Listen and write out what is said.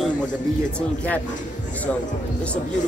Or to be your team captain. So it's a beautiful.